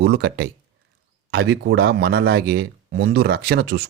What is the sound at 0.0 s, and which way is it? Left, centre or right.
Speech, right.